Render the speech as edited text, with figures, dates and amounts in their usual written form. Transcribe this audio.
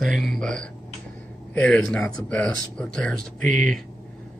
Thing, but it is not the best. But there's the P.